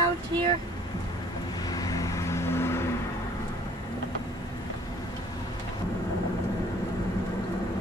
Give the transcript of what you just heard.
Out here.